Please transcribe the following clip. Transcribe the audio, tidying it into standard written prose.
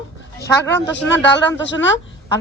শাক রান্তাছো না, ডাল রান্তাছো না, আর।